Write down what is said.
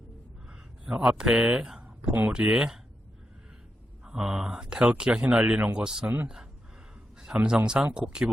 앞에 봉우리에 태극기가 휘날리는 곳은 삼성산 국기봉.